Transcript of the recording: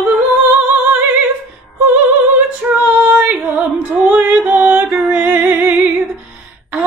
Life, who triumphed o'er the grave.